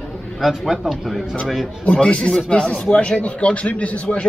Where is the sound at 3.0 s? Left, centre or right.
Centre.